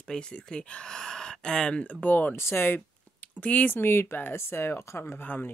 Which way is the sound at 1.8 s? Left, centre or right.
Left.